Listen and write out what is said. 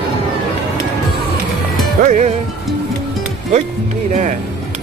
เฮ้ย เฮ้ย นี่แน่